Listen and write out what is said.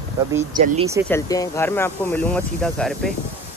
तो अभी जल्दी से चलते हैं घर में, आपको मिलूँगा सीधा घर पे।